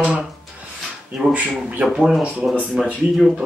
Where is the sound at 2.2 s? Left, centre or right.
Right.